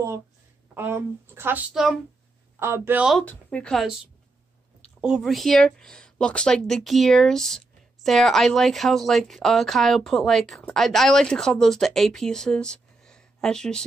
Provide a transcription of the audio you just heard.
Custom build, because over here looks like the gears there. I like how like Kyle put like I like to call those the A pieces, as you see.